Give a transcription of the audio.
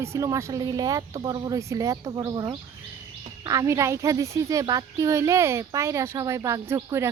হয়েছিল মাশাআল্লাহ দিলে, এত বড় বড় হয়েছিল, এত বড় বড়। আমি রাইখা দিছি যে বাড়তি হইলে পায়রা সবাই বাগযোগ করে।